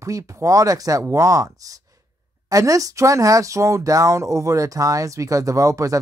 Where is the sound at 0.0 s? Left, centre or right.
Right.